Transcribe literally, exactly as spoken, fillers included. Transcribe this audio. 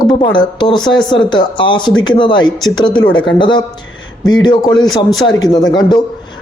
ാണ് തുറസായ സ്ഥലത്ത് ആസ്വദിക്കുന്നതായി ചിത്രത്തിലൂടെ കണ്ടത്. വീഡിയോ കോളിൽ സംസാരിക്കുന്നത് കണ്ടു.